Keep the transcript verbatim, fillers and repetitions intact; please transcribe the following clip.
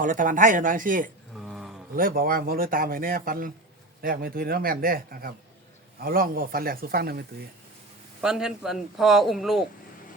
รัฐบาลไทยกันว่าจังซี่ อ๋อ เลยบอกว่าหมอเลยตามไปแน่ฟันแรกไม่ตุยเนาะแม่นเด้นะครับ เอาล่องว่าฟันแรกสู่ฟังหน่อยไม่ตุย ฝันเห็นอันพ่ออุ้มลูก